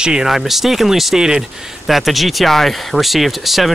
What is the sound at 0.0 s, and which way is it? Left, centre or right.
Speech, centre.